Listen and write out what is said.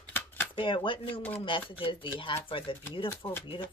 Spirit, what new moon messages do you have for the beautiful, beautiful